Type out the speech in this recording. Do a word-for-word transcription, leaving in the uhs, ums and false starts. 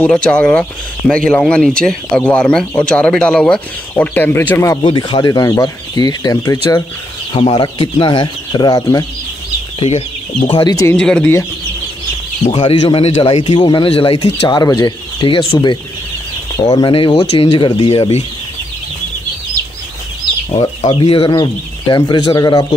पूरा चारा मैं खिलाऊंगा नीचे अखबार में, और चारा भी डाला हुआ है। और टेम्परेचर मैं आपको दिखा देता हूँ एक बार कि टेम्परेचर हमारा कितना है रात में, ठीक है। बुखारी चेंज कर दी है, बुखारी जो मैंने जलाई थी वो मैंने जलाई थी चार बजे, ठीक है, सुबह, और मैंने वो चेंज कर दी है अभी। और अभी अगर मैं टेम्परेचर अगर आपको।